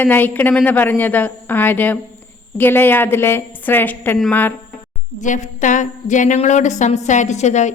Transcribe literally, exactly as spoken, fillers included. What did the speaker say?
നയിക്കണമെന്ന് പറഞ്ഞത് ആര്? ഗിലെയാദിലെ ശ്രേഷ്ഠന്മാർ. ജെഫ്ത ജനങ്ങളോട് സംസാരിച്ചത്.